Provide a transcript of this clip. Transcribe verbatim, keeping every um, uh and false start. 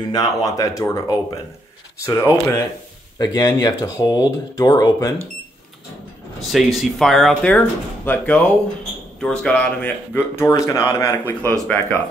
Do not want that door to open. So to open it, again, you have to hold door open. Say you see fire out there, let go, door's got automatic, door is gonna automatically close back up.